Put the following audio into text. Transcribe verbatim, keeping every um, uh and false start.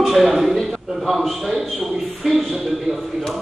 The ground state, so we freeze the degree of freedom.